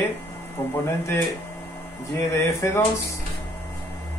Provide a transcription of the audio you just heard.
Componente Y de F2.